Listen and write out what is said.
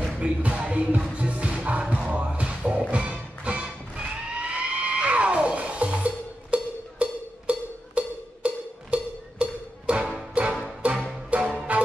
Everybody knows C-I-R.